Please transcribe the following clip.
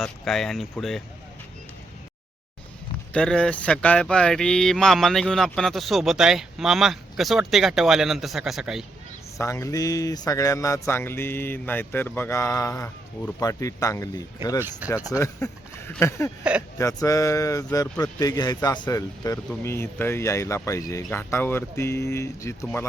काय आणि पुढे. तर सकाळपारी मामांना घेऊन आपण आता सोबत आहे. मामा, कसं वाटतंय घाटावर आल्यानंतर सकाळ सकाळी? सांगली सगळ्यांना चांगली, नाहीतर बघा उरपाटी टांगली. खरंच त्याचं जर प्रत्यय घ्यायचा असेल तर तुम्ही इथं यायला पाहिजे. घाटावरती जी तुम्हाला.